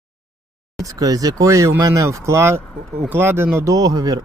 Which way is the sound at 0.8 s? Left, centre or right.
Right.